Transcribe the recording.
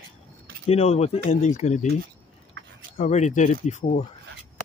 You know what the ending's going to be. I already did it before.